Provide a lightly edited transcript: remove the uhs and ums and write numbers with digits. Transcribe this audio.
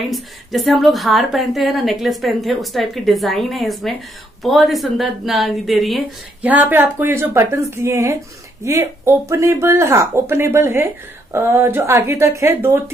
जैसे हम लोग हार पहनते हैं ना, नेकलेस पहनते हैं, उस टाइप की डिजाइन है इसमें, बहुत ही सुंदर दे रही है। यहाँ पे आपको ये जो बटन्स दिए हैं ये ओपनेबल, हाँ ओपनेबल है, जो आगे तक है।